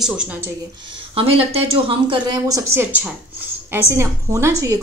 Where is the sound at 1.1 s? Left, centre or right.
Right.